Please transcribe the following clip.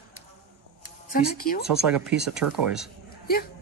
Isn't that cute? So it's like a piece of turquoise. Yeah.